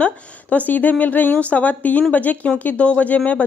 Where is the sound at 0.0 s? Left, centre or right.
Left.